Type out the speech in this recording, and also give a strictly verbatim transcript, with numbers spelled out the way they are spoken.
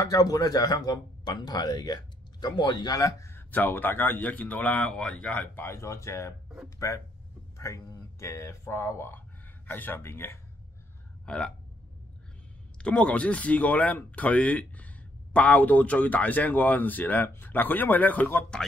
黑膠盤咧就係香港品牌嚟嘅。咁我而家咧就大家而家見到啦，我而家係擺咗隻 Blackpink 嘅 Flower 喺上邊嘅，係啦。咁我頭先試過咧，佢爆到最大聲嗰陣時咧，嗱，佢因為咧佢個底。